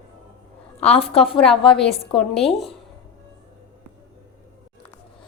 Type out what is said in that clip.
Half cup రవ్వ వేసుకోండి.